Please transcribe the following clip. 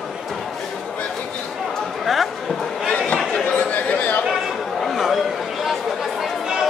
Eh? Hamna.